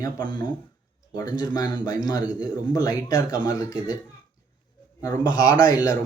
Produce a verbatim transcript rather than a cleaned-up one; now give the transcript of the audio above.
பண்ணணும். உடஞ்சிருமா என்னன்னு பயமாக இருக்குது. ரொம்ப லைட்டாக இருக்க மாதிரி இருக்குது. ரொம்ப ஹார்டாக இல்லை. ரொம்ப.